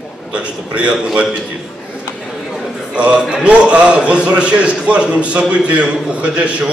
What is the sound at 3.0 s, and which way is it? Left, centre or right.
A man's voice, right.